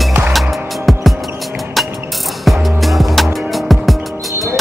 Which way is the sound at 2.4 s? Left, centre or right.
Centre.